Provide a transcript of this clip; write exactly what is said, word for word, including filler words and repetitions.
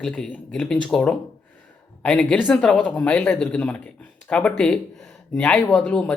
గెలిపించుకోవడం. ఆయన గెలిచిన తర్వాత ఒక మైలురాయి దొరికింది మనకి. కాబట్టి న్యాయవాదులు.